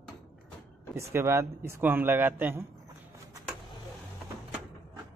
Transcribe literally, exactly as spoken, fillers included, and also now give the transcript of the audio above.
इसके बाद इसको हम लगाते हैं।